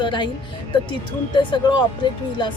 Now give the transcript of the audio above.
राहील, तर तिथून ते सगळं ऑपरेट होईल.